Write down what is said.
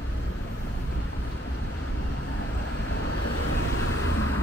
(no speech)